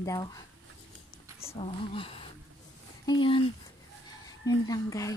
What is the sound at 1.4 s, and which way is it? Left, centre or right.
Speech, centre.